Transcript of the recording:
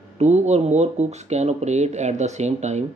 Two or more cooks can operate at the same time.